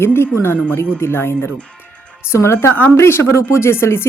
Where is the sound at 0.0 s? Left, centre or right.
Left.